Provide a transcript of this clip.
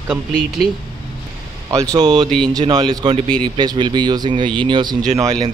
Completely. Also, the engine oil is going to be replaced. We'll be using a Eneos engine oil in